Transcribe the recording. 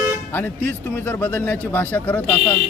आणि तीच तुम्ही जर बदलण्याची भाषा करत असाल.